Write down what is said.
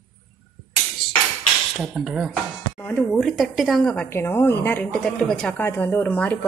Stop பண்ணுறா. நம்ம வந்து ஒரு தட்டு தாங்க வைக்கணும். ஏன்னா ரெண்டு தட்டு வச்சாக்கா அது வந்து ஒரு மாதிரி.